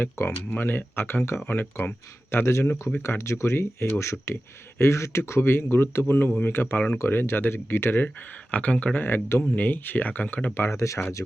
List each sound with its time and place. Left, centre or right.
0.2 s speech: left
0.5 s speech: left
3.0 s speech: left
3.9 s speech: left
8.4 s speech: left
9.0 s speech: left
9.4 s speech: left
10.7 s speech: left